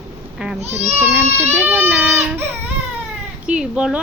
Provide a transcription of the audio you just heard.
আর আমি তো নিচে নামতে দেব না। কি বলো?